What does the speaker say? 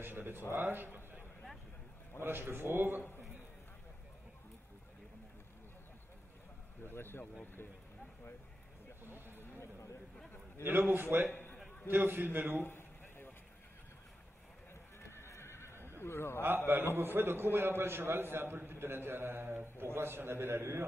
Lâcher la bête sauvage. On lâche le fauve. Le dresseur va entrer. Et l'homme au fouet, Théophile Melou. Ah, bah l'homme au fouet doit courir après le cheval, c'est un peu le but de l'intérêt pour voir si on a belle allure.